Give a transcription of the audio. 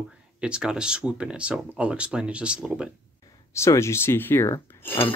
it's got a swoop in it. So I'll explain it just a little bit. So as you see here, I've